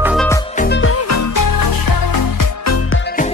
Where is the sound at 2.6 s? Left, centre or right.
Left.